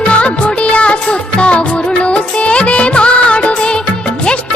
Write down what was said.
ಗುಡಿಯ ಸುತ್ತ ಉರುಳು ಸೇವೆ ಮಾಡುವೆ. ಎಷ್ಟು.